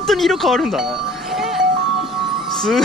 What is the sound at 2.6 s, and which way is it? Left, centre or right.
Speech, centre.